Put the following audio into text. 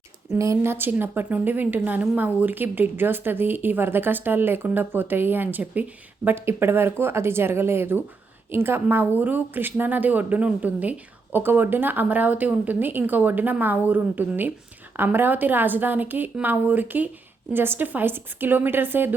నేను నా చిన్నప్పటి నుండి వింటున్నాను, మా ఊరికి బ్రిడ్జ్ వస్తుంది, ఈ వరద కష్టాలు లేకుండా పోతాయి అని చెప్పి. బట్ ఇప్పటి వరకు అది జరగలేదు. ఇంకా మా ఊరు కృష్ణానది ఒడ్డున ఉంటుంది. ఒక ఒడ్డున అమరావతి ఉంటుంది, ఇంకో ఒడ్డున మా ఊరు ఉంటుంది. అమరావతి రాజధానికి మా ఊరికి జస్ట్ 5-6 కిలోమీటర్సే.